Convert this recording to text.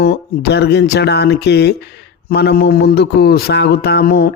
జరిగించడానికి మనము ముందుకు సాగుతాము.